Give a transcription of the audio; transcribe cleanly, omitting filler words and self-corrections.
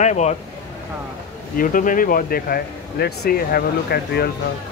है बहुत। हाँ। यूट्यूब में भी बहुत देखा है। Let's see, have a look at real frog.